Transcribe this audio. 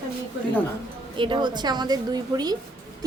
এটা হচ্ছে আমাদের 2 ভরি।